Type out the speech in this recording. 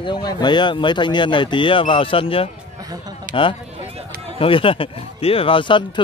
Mấy thanh niên này tí vào sân chứ? Hả? Không biết, tí phải vào sân thử.